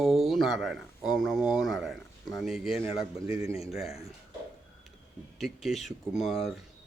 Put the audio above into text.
ನಾರಾಯಣ, ಓಂ ನಮೋ ನಾರಾಯಣ. ನಾನೀಗೇನು ಹೇಳಕ್ಕೆ ಬಂದಿದ್ದೀನಿ ಅಂದರೆ, ಡಿ.ಕೆ. ಶಿವಕುಮಾರ್.